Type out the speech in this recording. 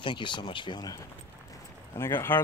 Thank you so much, Fiona. And I got Harley.